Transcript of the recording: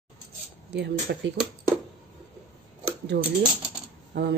ये हमने पट्टी को जोड़ लिया। अब हम